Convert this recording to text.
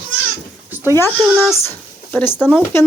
Стояти у нас перестановки.